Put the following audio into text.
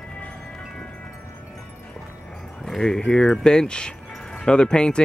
Area here, bench, another painting.